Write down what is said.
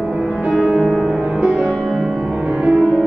(no speech)